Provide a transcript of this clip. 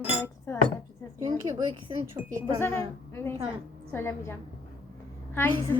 Kimseden nefret etmiyorum. Çünkü bu ikisini çok iyi Bu sefer tanıyorum. neyse Tamam. söylemeyeceğim. Hangisi?